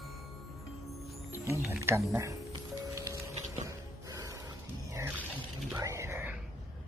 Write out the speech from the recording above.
ไม่เหมือนกันนะ นี่ฮะใบนะ